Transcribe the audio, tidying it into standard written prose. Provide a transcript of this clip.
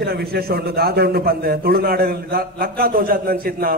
ವಿಶೇಷ ಉಂಡು ದಾದೊಂಡು ಪಂದ್ ತುಳುನಾಡಲ್ಲಿ ಲಕ್ಕ ತೋಜಾದ್ ನಂಚಿತ್ನ.